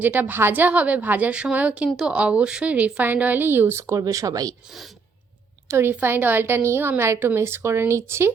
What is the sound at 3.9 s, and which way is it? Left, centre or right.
Speech, right.